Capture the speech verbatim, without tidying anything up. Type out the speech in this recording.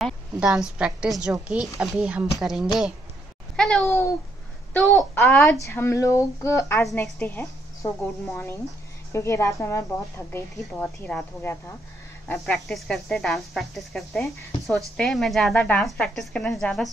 Dance practice जो कि अभी हम करेंगे। हेलो, तो आज हम लोग, आज नेक्स्ट डे है, so good morning. क्योंकि रात में मैं बहुत थक गई थी, बहुत ही रात हो गया था। प्रैक्टिस करते, डांस प्रैक्टिस करते, सोचते मैं ज़्यादा डांस प्रैक्टिस करने से ज़्यादा।